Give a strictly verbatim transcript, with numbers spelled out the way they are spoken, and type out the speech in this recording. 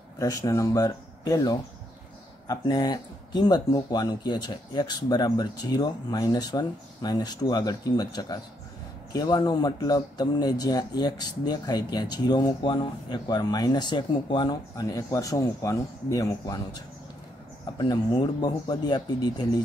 પ્રશ્ન નંબર પહેલો, આપને કિંમત મૂકવાનું કહે છે. એક્સ બરાબર zero, minus one, minus two આગળ કિંમત ચકાસો. કહેવાનો મતલબ, તમને જ્યાં એક્સ દેખાય ત્યાં જીરો મૂકવાનો, એકવાર માઇનસ એક મૂકવાનો અને એકવાર શું મૂકવાનું? બે મૂકવાનું છે. આપણને મૂળ બહુપદી આપી દીધેલી.